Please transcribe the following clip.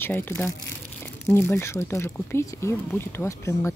Чай туда небольшой тоже купить, и будет у вас прям